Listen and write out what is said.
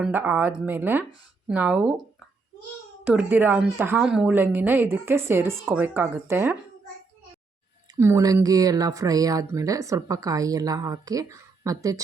ಆದಮೇಲೆ ನಾವು ತುರಿದಿರೋ ಅಂತಹ ಮೂಲಂಗಿನ ಇದಕ್ಕೆ ಸೇರಿಸ್ಕೋಬೇಕಾಗುತ್ತೆ. ಮೂಲಂಗಿ ಎಲ್ಲ ಫ್ರೈ ಆದಮೇಲೆ ಸ್ವಲ್ಪ ಕಾಯಿ ಎಲ್ಲ ಹಾಕಿ ಮತ್ತು.